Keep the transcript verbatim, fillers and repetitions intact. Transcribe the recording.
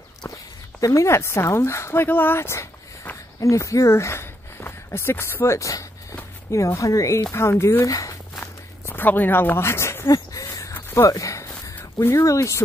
That may not sound like a lot, and if you're a six foot, you know, one hundred eighty pound dude, it's probably not a lot. But when you're really short,